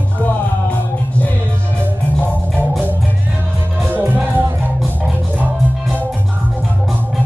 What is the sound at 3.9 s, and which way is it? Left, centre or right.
Music, right.